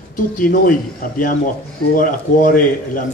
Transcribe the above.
Tutti noi abbiamo a cuore.